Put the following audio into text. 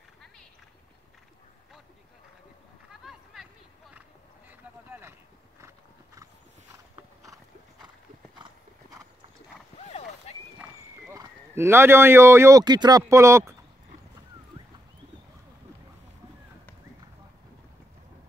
Nagyon jó, jó kitrappolok.